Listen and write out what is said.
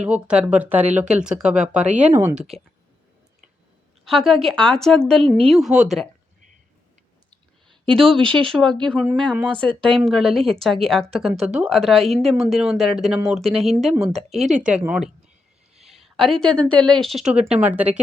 ಹೋಗ್ತಾರೆ ಬರ್ತಾರೆ, ಎಲ್ಲೋ ಕೆಲಸಕ್ಕೆ, ವ್ಯಾಪಾರ ಏನೋ ಒಂದಕ್ಕೆ. ಹಾಗಾಗಿ ಆ ಜಾಗದಲ್ಲಿ ನೀವು ಹೋದರೆ, ಇದು ವಿಶೇಷವಾಗಿ ಹುಣ್ಣಿಮೆ ಅಮಾವಾಸ್ಯೆ ಟೈಮ್ಗಳಲ್ಲಿ ಹೆಚ್ಚಾಗಿ ಆಗ್ತಕ್ಕಂಥದ್ದು. ಅದರ ಹಿಂದೆ ಮುಂದಿನ ಒಂದೆರಡು ದಿನ 3 ದಿನ ಹಿಂದೆ ಮುಂದೆ ಈ ರೀತಿಯಾಗಿ ನೋಡಿ, ಆ ರೀತಿಯಾದಂಥ ಎಲ್ಲ ಎಷ್ಟೆಷ್ಟು ಘಟನೆ ಮಾಡ್ತಾರೆ.